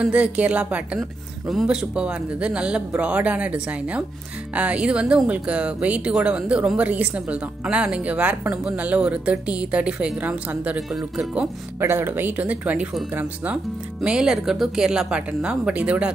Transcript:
வந்து கேரளா பேட்டர்ன் ரொம்ப சூப்பராக இருந்தது. நல்ல ப்ராடான டிசைனு. இது வந்து உங்களுக்கு வெயிட்டு கூட வந்து ரொம்ப ரீசனபிள் தான். ஆனால் நீங்கள் வேர் பண்ணும்போது நல்ல ஒரு 30-35 கிராம்ஸ் அந்த வரைக்கும் லுக் இருக்கும். பட் அதோட வெயிட் வந்து 24 கிராம்ஸ் தான். மேலே இருக்கிறதும் கேரளா பேட்டர்ன் தான். பட் இதை விட